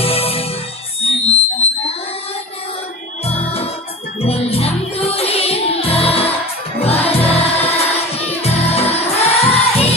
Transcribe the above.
Walhamdulillah.